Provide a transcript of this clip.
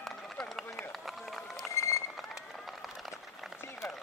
660。1位から。